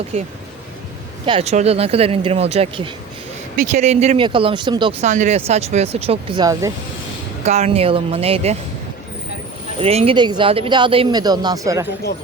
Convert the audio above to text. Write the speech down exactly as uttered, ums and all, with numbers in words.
Bakayım. Gerçi orada ne kadar indirim olacak ki? Bir kere indirim yakalamıştım doksan liraya, saç boyası çok güzeldi. Garnier'ın mı neydi? Rengi de güzeldi. Bir daha da inmedi ondan sonra.